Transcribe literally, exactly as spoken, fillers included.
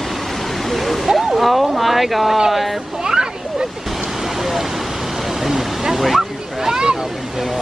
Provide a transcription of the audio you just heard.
Oh my god. They move way too fast for how big they are.